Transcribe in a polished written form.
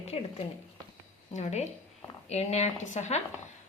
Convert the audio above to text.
ಇಡ್ತೀನಿ. ನೋಡಿ, ಎಣ್ಣೆ ಹಾಕಿ ಸಹ.